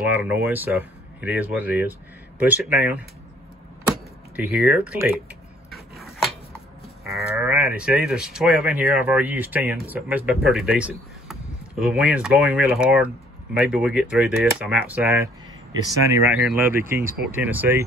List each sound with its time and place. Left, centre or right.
0.0 s speech: centre
3.8 s power windows: centre
7.1 s speech: centre
17.0 s speech: right
17.3 s speech: centre